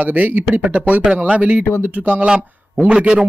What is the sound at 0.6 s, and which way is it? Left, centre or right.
Speech, right.